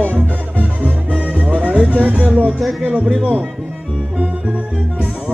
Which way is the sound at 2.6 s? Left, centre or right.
Centre.